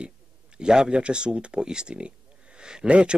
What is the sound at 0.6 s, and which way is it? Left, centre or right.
Speech, centre.